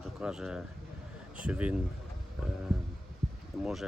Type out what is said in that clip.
Докаже, що він може.